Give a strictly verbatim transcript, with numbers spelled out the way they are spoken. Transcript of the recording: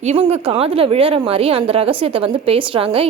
இவங்க காதில் விழற மாதிரி அந்த ரகசியத்தை வந்து பேசுகிறாங்க.